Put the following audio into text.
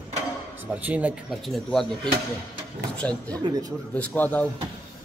Z Marcinek. Marcinek tu ładnie, pięknie sprzęty wyskładał.